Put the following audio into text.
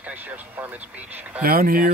Down here.